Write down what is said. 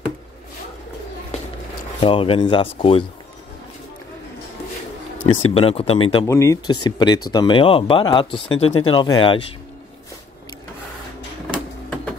Pra organizar as coisas. Esse branco também tá bonito. Esse preto também, ó, barato, R$ 189.